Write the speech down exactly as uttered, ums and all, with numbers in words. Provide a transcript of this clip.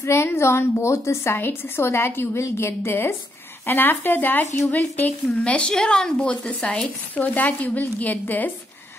Difference on both the sides so that you will get this. And after that you will take measure on both the sides so that you will get this.